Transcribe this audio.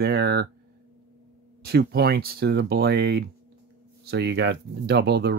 There, 2 points to the blade, so you got double the